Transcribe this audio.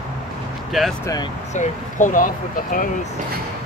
Gas tank. So he pulled off with the hose.